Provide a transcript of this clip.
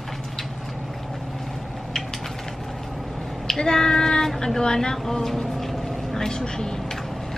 Tada! Nakagawa na ako. Naka-sushi.